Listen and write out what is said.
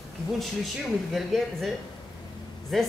כיוון שלישי הוא מתגלגל, זה.